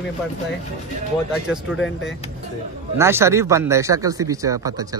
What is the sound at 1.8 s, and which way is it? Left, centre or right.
Speech, left.